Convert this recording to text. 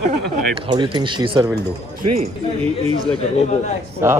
How do you think Sri sir will do? Sri, he's like a robot.